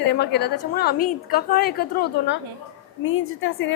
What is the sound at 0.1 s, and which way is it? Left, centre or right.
A woman's voice, left.